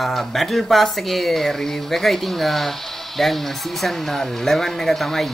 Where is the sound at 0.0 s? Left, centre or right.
Centre.